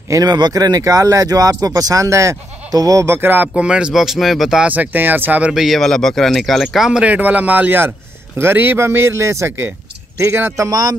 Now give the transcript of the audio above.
इनमें बकरे निकाल रहा है, जो आपको पसंद है तो वो बकरा आप कमेंट्स बॉक्स में बता सकते हैं, यार साबिर भाई ये वाला बकरा निकालें। कम रेट वाला माल यार गरीब अमीर ले सके, ठीक है ना। तमाम।